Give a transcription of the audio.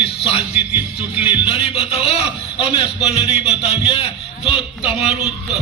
શાંતિથી ચૂંટણી લડી બતાવો, અમે લડી બતાવીએ. જો તમારું.